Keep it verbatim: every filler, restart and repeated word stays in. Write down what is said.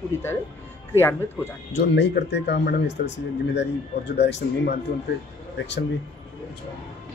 पूरी तरह क्रियान्वित हो जानी। जो नहीं करते काम मैडम इस तरह से जिम्मेदारी और जो डायरेक्शन नहीं मानते उन पर एक्शन भी।